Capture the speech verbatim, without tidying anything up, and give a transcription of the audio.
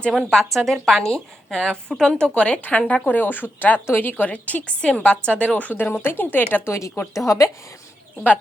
যেমন বাচ্চাদের পানি ফুটন্ত করে ঠান্ডা করে ওষুধটা তৈরি করে, ঠিক সেম বাচ্চাদের ওষুধের মতোই কিন্তু এটা তৈরি করতে হবে। বা।